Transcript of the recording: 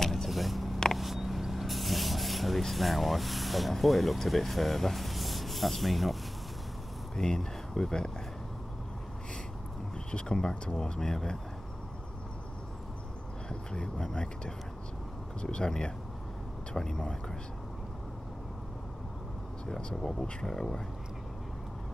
Want it to be. Anyway, at least now I thought it looked a bit further. That's me not being with it. It's just come back towards me a bit. Hopefully it won't make a difference, because it was only a 20 micros. See, that's a wobble straight away.